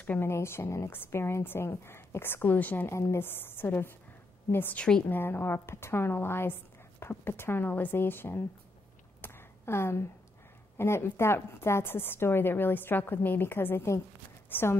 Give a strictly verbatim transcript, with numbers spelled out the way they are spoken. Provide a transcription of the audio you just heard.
Discrimination and experiencing exclusion and mis, sort of mistreatment or paternalized paternalization. Um, and that, that that's a story that really struck with me because I think so